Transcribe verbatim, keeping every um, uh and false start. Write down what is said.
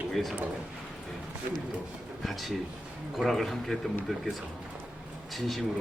에서도 예, 또 같이 고락을 함께했던 분들께서 진심으로.